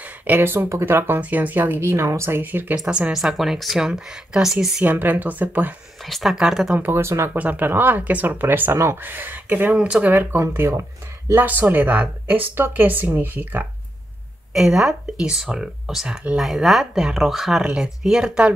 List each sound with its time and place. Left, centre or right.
0.0 s a woman's voice: right
2.8 s speech: centre
4.8 s a woman's voice: right
6.0 s speech: centre
6.7 s a woman's voice: right
7.0 s speech: right
7.3 s a woman's voice: right
10.3 s a woman's voice: right
14.5 s speech: centre